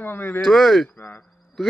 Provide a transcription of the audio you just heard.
2.